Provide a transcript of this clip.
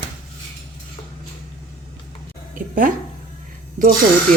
இப்போ தோசை ஊற்றி.